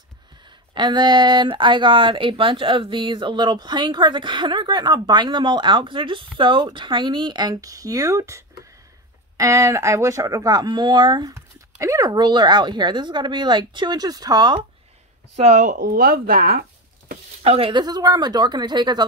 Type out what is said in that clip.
And then I got a bunch of these little playing cards. I kind of regret not buying them all out because they're just so tiny and cute. And I wish I would have got more. I need a ruler out here. This has got to be like 2 inches tall. So, love that. Okay, this is where I'm a dork, and I tell you guys all